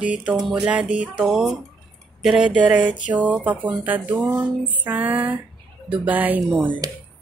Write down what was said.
Dito, mula dito, dire-diretso papunta dun sa Dubai Mall.